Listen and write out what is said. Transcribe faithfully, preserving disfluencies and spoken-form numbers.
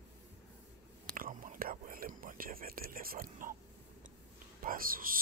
Gon moun k ap rele m, Bondye fè telefòn nan pa sou.